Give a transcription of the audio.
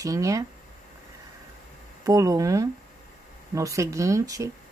Pulo um no seguinte.